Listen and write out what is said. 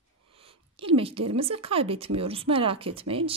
İlmeklerimizi kaybetmiyoruz, merak etmeyin.